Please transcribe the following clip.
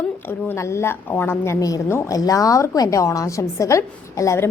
ഒരു നല്ല ഓണം ഞാൻ നേരുന്നു. എല്ലാവർക്കും എന്റെ ഓണാശംസകൾ. എല്ലാവരും.